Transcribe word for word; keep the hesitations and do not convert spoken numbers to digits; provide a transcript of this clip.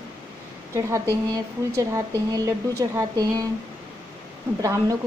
चढ़ाते हैं, फूल चढ़ाते हैं, लड्डू चढ़ाते हैं, ब्राह्मणों को।